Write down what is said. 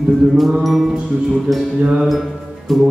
De demain, sur le gaspillage, comment.